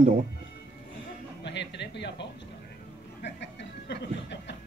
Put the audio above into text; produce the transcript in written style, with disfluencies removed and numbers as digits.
Då. Vad heter det på japanska?